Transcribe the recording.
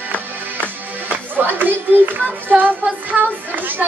Fahrt mit dem Traktor vors Haus und